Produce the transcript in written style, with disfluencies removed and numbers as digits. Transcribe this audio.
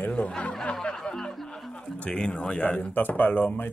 ¿No? Sí, no, ya. Te avientas paloma y